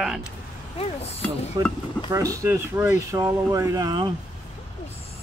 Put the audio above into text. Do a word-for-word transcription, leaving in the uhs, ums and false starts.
So put, press this rice all the way down.